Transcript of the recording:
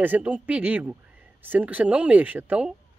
Representa um perigo, sendo que você não mexa. Então,